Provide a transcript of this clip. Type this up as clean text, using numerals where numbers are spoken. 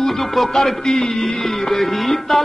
को करती रही।